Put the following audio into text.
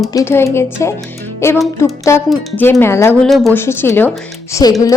Complete হয়ে গেছে এবং টুকটাক যে মেলাগুলো বসেছিল সেগুলো।